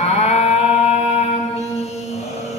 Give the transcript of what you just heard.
Amin.